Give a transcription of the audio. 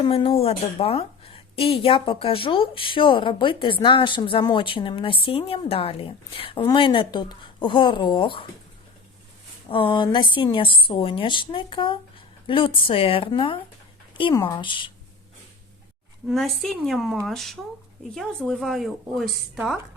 Минула доба, і я покажу, що робити з нашим замоченим насінням далі. В мене тут горох, насіння соняшника, люцерна і маш. Насіння машу я зливаю ось так.